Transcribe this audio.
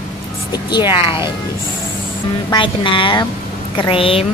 Sticky rice បាយដំណើបក្រែម។